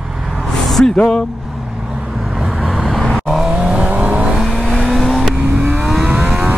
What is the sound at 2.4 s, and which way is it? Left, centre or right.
Vehicle, centre.